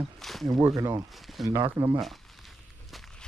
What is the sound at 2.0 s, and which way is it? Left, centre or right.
Walk, centre.